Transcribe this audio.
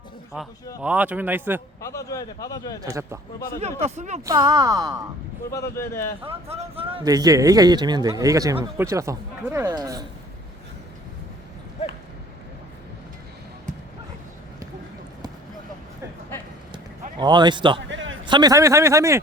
아, 정윤 nice. 받아줘야 돼, 받아줘야 돼. 잘 찼다. 수비 없다, 수비 없다. 볼 받아줘야 돼. 근데 이게 A가 이게 재밌는데 A가 지금 꼴찌라서. 그래. 아, nice다. 3-1 3-1 3-1 3-1.